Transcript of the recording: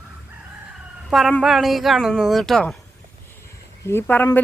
പറമ്പാണ് ഈ കാണുന്നത് കേട്ടോ. ഈ പറമ്പിൽ.